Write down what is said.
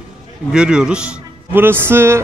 görüyoruz. Burası